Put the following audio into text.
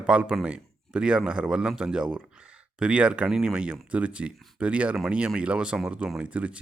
பால் பண்ணை, பெரியார் நகர், வல்லம், தஞ்சாவூர். பெரியார் கணினி மையம், திருச்சி. பெரியார் மணியம்மை இலவச மருத்துவமனை, திருச்சி.